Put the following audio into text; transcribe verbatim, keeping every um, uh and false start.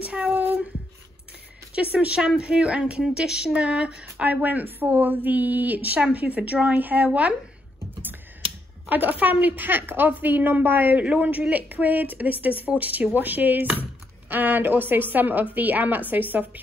Towel, just some shampoo and conditioner. I went for the shampoo for dry hair one. I got a family pack of the Non-Bio laundry liquid. This does forty-two washes, and also some of the Almatso Soft